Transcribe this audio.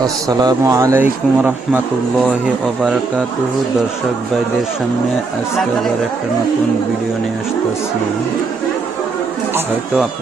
আসসালামু আলাইকুম রহমতুল্লাহি ওবারাকাতুহু। দর্শক ভাইদের সামনে আজকে আবার একটা নতুন ভিডিও নিয়ে আসতেছি। হয়তো।